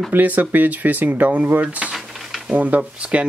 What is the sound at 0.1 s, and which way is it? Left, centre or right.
Speech, right.